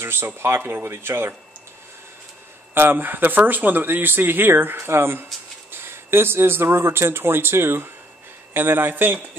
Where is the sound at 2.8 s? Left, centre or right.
Right.